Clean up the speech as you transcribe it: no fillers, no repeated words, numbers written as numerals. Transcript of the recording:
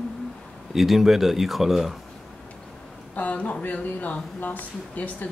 You didn't wear the e-collar? Not really lah. Yesterday.